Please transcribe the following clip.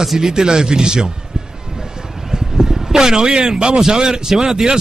Facilite la definición. Bueno, bien, vamos a ver, se van a tirar.